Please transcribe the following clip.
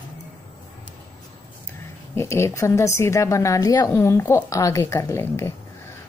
ये एक फंदा सीधा बना लिया, ऊन को आगे कर लेंगे।